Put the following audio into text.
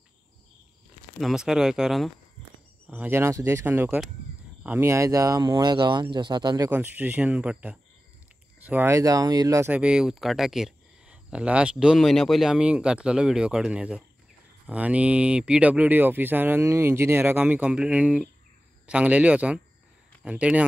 नमस्कार गोंयकारांनो, म्हाजें नांव सुदेश कांदोळकर. आमी आयज मोळ्या गांवान जो सांत आंद्रे कॉन्स्टिट्युशन पडटा. सो आयज हांव येयल्लो आसा पळय उदका टाकयेर. लास्ट 2 म्हयन्या पयलीं आमी घातलेलो व्हिडियो काडून हेजो, आनी PWD ऑफिसरान इंजिनियराक आमी कंप्लेन सांगलेली वचोन, आनी तेणी.